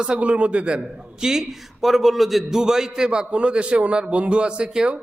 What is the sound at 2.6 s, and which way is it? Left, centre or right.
A man's voice, centre.